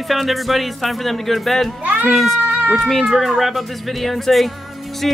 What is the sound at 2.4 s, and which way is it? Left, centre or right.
Cat, right.